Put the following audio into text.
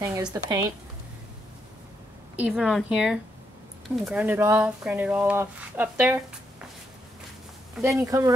Thing is the paint. Even on here, grind it off, grind it all off up there. Then you come